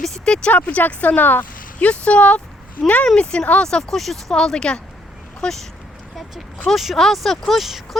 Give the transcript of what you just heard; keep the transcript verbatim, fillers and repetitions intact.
Bisiklet çarpacak sana. Yusuf, iner misin? Asaf koş, Yusuf'u al da gel. Koş. Koş Asaf, koş. Koş.